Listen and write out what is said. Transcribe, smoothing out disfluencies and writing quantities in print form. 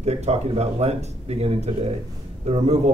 Dick talking about Lent beginning today, the removal